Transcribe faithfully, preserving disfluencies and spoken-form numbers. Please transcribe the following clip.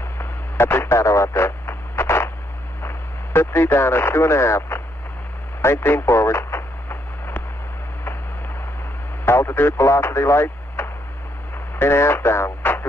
Got the shadow out there. fifty down at two and a half. nineteen forward. Altitude, velocity light. Three and a half down.